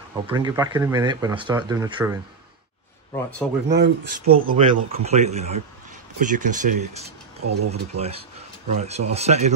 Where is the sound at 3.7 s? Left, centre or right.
Right.